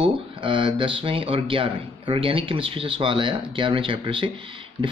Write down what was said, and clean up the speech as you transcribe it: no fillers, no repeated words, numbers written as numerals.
10वें और 11वें organic chemistry से सवाल आया, 11वें चैप्टर से।